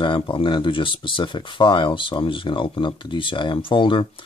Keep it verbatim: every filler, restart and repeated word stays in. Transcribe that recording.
Example, I'm going to do just specific files, so I'm just going to open up the D C I M folder.